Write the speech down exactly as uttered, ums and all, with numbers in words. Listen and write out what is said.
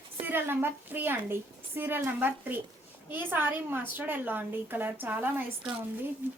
Serial number three అండి. Serial number three. ఈ sorry mustard yellow అండి. ఈ కలర్ చాలా నైస్గా ఉంది.